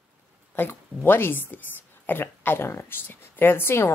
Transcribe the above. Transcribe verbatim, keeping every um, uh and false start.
Like, what is this? I don't, I don't understand. They're singing.